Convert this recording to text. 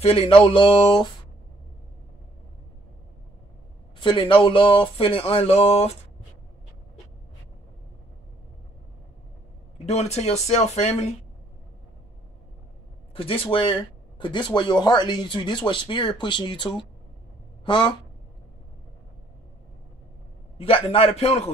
Feeling no love. Feeling no love. Feeling unloved. You're doing it to yourself, family. Cause this where your heart leads you to. This where spirit pushing you to. Huh? You got the Knight of Pentacles.